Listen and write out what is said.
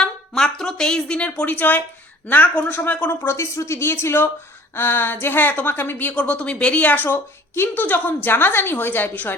মাত্র 23 দিনের পরিচয়, না কোনো সময় কোনো প্রতিশ্রুতি দিয়েছিল যে হ্যাঁ তোমাকে আমি বিয়ে করব, তুমি বেরিয়ে আসো। কিন্তু যখন জানাজানি হয়ে যায় বিষয়।